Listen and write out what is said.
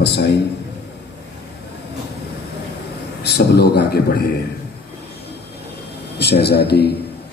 Sign सब लोग आगे बढ़े। शहजादी।